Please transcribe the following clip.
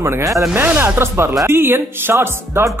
பண்ணுங்க. அதுல மேல அட்ரஸ் பார்ல tnshorts.com.